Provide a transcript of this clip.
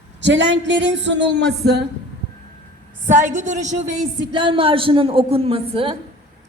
Çelenklerin sunulması, saygı duruşu ve İstiklal Marşı'nın okunması.